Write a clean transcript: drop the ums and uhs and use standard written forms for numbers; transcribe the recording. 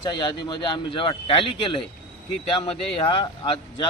यादीमध्ये आम्ही जेव्हा टॅली केलं आहे की त्यामध्ये ह्या आज ज्या